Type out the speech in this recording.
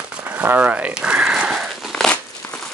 Alright.